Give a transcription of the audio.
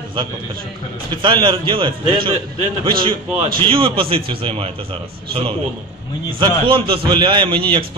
Заклад харчування. Спеціально делается? Де не передбачено? Чию ви позицію займаєте зараз, шановний? Закону. Закон дозволяє мені як